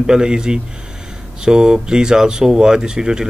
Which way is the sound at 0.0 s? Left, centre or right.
Centre.